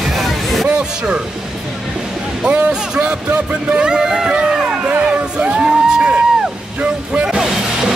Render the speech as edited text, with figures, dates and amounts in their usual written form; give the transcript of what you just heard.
Ofsher. All strapped up and nowhere to go, and there's a huge hit. Your winner.